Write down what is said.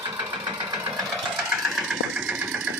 (no speech)